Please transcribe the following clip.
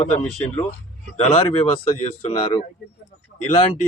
మిషన్లు దళారీ వ్యవస్థ చేస్తున్నారు. ఇలాంటి.